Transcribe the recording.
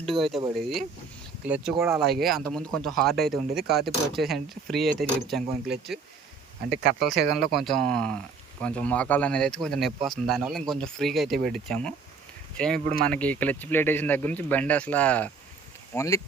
అయితే పడేది. క్లచ్ కూడా అలాగే అంతకుముందు కొంచెం హార్డ్ అయితే ఉండేది. కాకపోతే ఇప్పుడు వచ్చేసి అంటే ఫ్రీ అయితే చేయించాము కొంచెం క్లచ్. అంటే కట్టల సీజన్లో కొంచెం కొంచెం మోకాళ్ళు అనేది అయితే కొంచెం నొప్పి వస్తుంది, దానివల్ల ఇంకొంచెం ఫ్రీగా అయితే పెట్టించాము. సేమ్ ఇప్పుడు మనకి క్లచ్ ప్లేట్ వేసిన దగ్గర నుంచి బండి అసలు ఓన్లీ.